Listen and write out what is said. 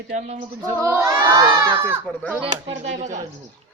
आणणार ना तुम्ही सर्व? उद्याच स्पर्धा. उद्या स्पर्धा आहे बघा.